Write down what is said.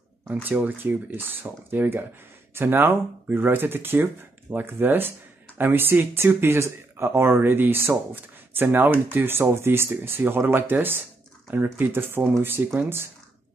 Until the cube is solved. There we go. So now we rotate the cube like this, and we see two pieces are already solved. So now we need to solve these two. So you hold it like this and repeat the four move sequence.